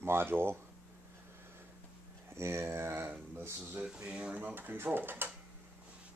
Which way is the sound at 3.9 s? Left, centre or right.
Right.